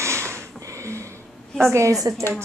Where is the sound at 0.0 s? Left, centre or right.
Right.